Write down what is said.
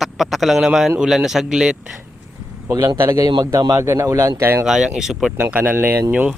Patak-patak lang naman, ulan na saglit. Wag lang talaga yung magdamagan na ulan, kayang-kayang isupport ng kanal na yan yung